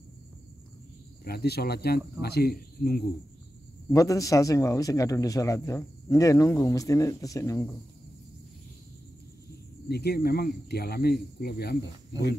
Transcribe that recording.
Berarti sholatnya masih nunggu. Mboten sah sing wau sing kadung salat yo. Nggih nunggu, mestine tesih nunggu. Niki memang dialami kula piyambak.